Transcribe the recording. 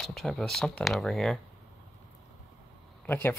Some type of something over here. I can't.